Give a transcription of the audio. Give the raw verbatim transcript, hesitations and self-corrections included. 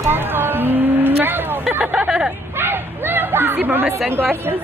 You see Mama's sunglasses?